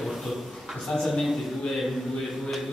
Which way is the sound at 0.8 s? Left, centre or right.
Centre.